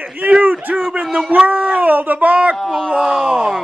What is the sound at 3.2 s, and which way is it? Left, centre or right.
Groan, right.